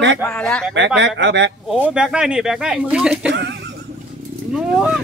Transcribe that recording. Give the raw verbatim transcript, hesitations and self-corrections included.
แบก มาแล้ว แบกแบกเอาแบก โอ้แบกได้นี่แบกได้